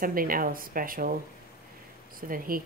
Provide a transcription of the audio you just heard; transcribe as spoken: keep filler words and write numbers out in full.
Something else special. So then he